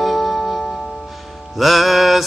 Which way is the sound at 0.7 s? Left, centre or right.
Centre.